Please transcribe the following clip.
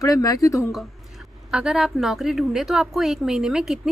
कपड़े मैं क्यों धोऊंगा? अगर आप नौकरी ढूंढे तो आपको एक महीने में कितनी